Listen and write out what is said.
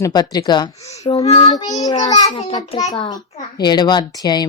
పత్రిక. రోమీయులకు రాసిన పత్రిక. 7వ అధ్యాయం.